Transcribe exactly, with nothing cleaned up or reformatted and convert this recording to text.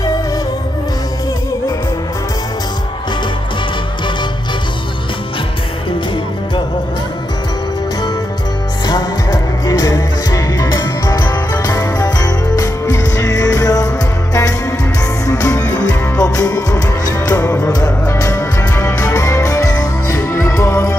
아프니까 사랑이랬지. 잊으려 애쓰기 더 보고 싶더라. 세 번.